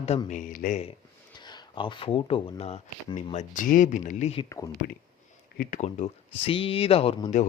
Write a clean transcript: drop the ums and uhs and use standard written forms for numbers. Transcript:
ಮೇಲೆ ಆ ಫೋಟೋವನ್ನು ನಿಮ್ಮ ಜೇಬಿನಲ್ಲಿ ಇಟ್ಕೊಂಡ್ಬಿಡಿ. ಇಟ್ಕೊಂಡು ಸೀದಾ ಅವ್ರ ಮುಂದೆ.